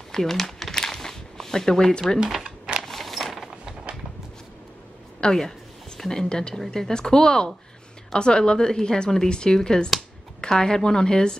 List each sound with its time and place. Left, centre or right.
0.1 s crumpling: centre
2.2 s speech: centre
2.9 s a sound: centre
5.2 s a woman's voice: centre
6.5 s a woman's voice: centre